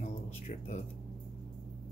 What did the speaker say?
A little strip of.